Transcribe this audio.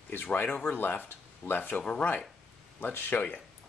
is right over left, left over right. Let's show you.